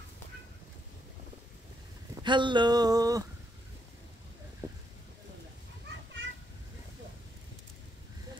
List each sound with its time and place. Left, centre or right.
2.2 s speech: centre